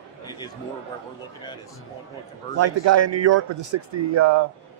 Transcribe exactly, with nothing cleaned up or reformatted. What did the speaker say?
Is more where we're looking at is on, on conversions. Like the guy in New York with the sixty. Uh,